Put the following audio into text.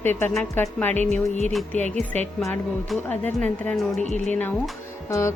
ಪೇಪರ್ನ ಕಟ್ ಮಾಡಿ ನೀವು ಈ ರೀತಿಯಾಗಿ ಸೆಟ್ ಮಾಡ್ಬೋದು. ಅದರ ನಂತರ ನೋಡಿ, ಇಲ್ಲಿ ನಾವು.